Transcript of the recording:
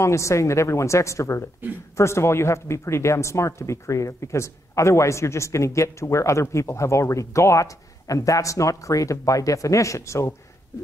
As saying that everyone's extroverted. First of all, you have to be pretty damn smart to be creative, because otherwise you're just going to get to where other people have already got, and that's not creative by definition. So